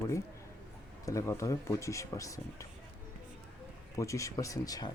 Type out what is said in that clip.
করি তাহলে কত হবে? 25%, 25% ছাড়।